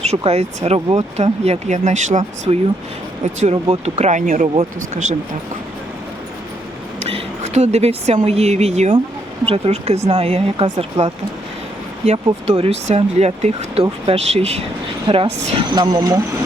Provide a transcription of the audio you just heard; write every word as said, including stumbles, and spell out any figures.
Шукається робота, як я знайшла свою оцю роботу, крайню роботу, скажімо так. Хто дивився мої відео, вже трошки знає, яка зарплата. Я повторюся для тих, хто в перший раз на моєму.